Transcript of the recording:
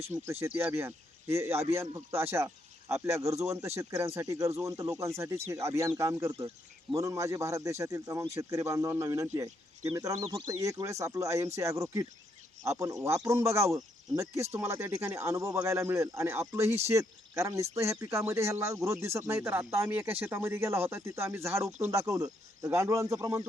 मुक्त शेती अभियान हे अभियान फक्त अशा आपल्या गरजूवंत शेतकऱ्यांसाठी, गरजूवंत लोकांसाठीच हे अभियान काम करतं. म्हणून माझे भारत देशातील तमाम शेतकरी बांधवांना विनंती आहे की मित्रांनो, फक्त एक वेळेस आपलं IMC agro kit आपण वापरून बघावं. नक्कीच तुम्हाला त्या ठिकाणी अनुभव बघायला मिळेल. आणि आपलंही शेत, कारण नुसतं ह्या पिकामध्ये ह्याला ग्रोथ दिसत नाही, तर आता आम्ही एका शेतामध्ये गेला होता, तिथं आम्ही झाड उपटून दाखवलं तर गांडुळांचं प्रमाण.